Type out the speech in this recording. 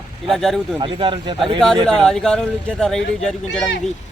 ఇలా జరుగుతుంది. అధికారుల చేత రైడ్ జరిపించడం ఇది.